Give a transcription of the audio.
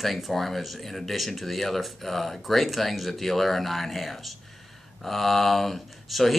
Thing for him is in addition to the other great things that the Alara 9 has. So he